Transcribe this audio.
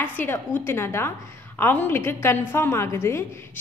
ஆசிடை ஊற்றுனாதான் அவங்களுக்கு கன்ஃபார்ம் ஆகுது.